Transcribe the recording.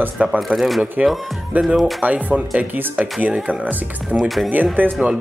Hasta pantalla de bloqueo del nuevo iPhone X aquí en el canal. Así que estén muy pendientes, no